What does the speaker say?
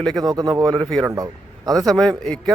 നോക്കുന്ന പോലൊരു ഫീൽ ഉണ്ടാവും. അതേസമയം.